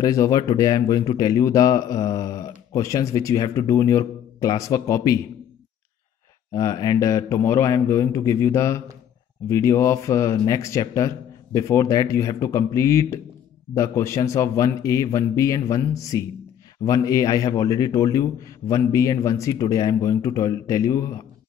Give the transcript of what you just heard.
Is over. Today I am going to tell you the questions which you have to do in your classwork copy, and tomorrow I am going to give you the video of next chapter. Before that, you have to complete the questions of 1A, 1B and 1C. 1A I have already told you, 1B and 1C today I am going to tell you.